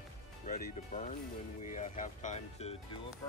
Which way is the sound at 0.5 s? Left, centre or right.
Left.